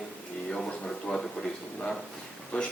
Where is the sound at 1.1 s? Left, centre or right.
Centre.